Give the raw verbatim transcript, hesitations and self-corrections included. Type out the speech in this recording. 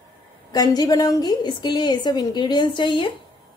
कंजी बनाऊंगी, इसके लिए ये सब इंग्रेडिएंट्स चाहिए।